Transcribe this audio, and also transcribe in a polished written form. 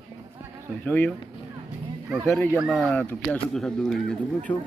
Στο ισόγειο. Το φέρνει για να το πιάσω το σαντούρι για το μπούξο.